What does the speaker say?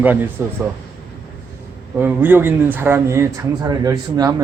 공간이 있어서 의욕 있는 사람이 장사를 열심히 하면.